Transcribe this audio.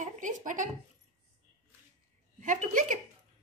Have this button. Have to click it.